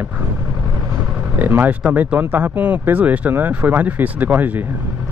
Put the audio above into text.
Mas também Tony tava com peso extra, né? Foi mais difícil de corrigir.